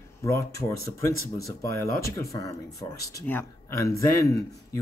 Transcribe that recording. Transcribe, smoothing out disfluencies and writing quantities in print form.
brought towards the principles of biological farming first. Yeah. And then you